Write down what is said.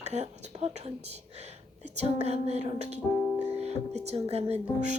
Odpocząć. Wyciągamy rączki, wyciągamy nóżki.